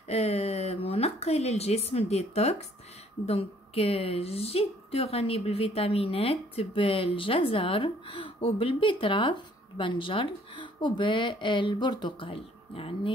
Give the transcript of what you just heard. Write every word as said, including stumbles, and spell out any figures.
منقي للجسم، détox. Donc جد غني بالفيتامينات، بالجزر وبال betterave البنجر وبالبرتقال يعني.